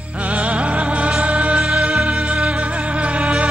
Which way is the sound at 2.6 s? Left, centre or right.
Right.